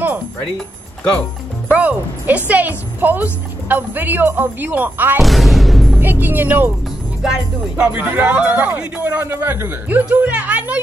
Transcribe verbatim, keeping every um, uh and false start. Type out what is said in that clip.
On. Ready? Go. Bro, it says post a video of you on I G picking your nose. You gotta do it. Probably do that on the he do it on the regular. You do that. I know.